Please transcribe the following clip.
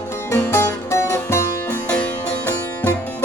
(no speech)